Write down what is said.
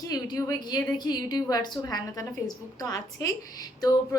ইউটিউবে গিয়ে দেখি, ইউটিউব, হোয়াটসঅ্যাপ, হ্যান ত্যান, ফেসবুক তো আছেই। তো।